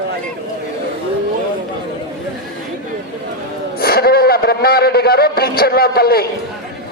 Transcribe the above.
సిరివెల్ల బ్రహ్మారెడ్డి గారు, బీచెర్లపల్లి.